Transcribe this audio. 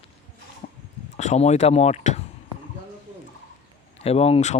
শময়িতা মঠ এবং।